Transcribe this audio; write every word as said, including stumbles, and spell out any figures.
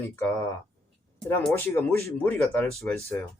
니까 이러면 오시가 무리, 무리가 따를 수가 있어요.